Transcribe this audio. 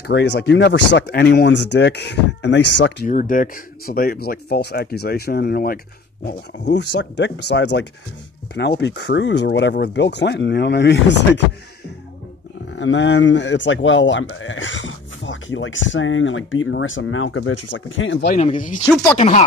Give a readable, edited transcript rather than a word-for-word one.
Great. It's like, you never sucked anyone's dick, and they sucked your dick. So it was like false accusation, and you're like, well, who sucked dick besides like Penelope Cruz or whatever with Bill Clinton? You know what I mean? It's like, and then it's like, well, I'm fuck. He like sang and like beat Marisa Malkovich. It's like, we can't invite him because he's too fucking hot.